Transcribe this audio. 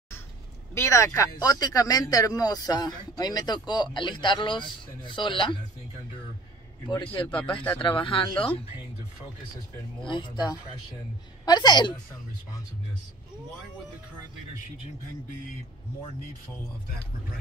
Vida caóticamente hermosa. Hoy me tocó alistarlos sola porque el papá está trabajando. Ahí está. Marcel. Why would the current leader Xi Jinping be more needful of that repression?